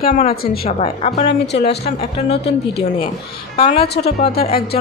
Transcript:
কেমন আছেন সবাই? আবার আমি চলে আসলাম একটা নতুন ভিডিও নিয়ে। বাংলা ছোট পর্দার একজন